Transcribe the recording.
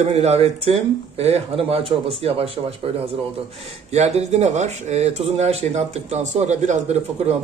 Hemen ilave ettim ve hanım ağa çorbası yavaş yavaş böyle hazır oldu. Diğerlerinde ne var? Tuzun her şeyini attıktan sonra biraz böyle fokurdan.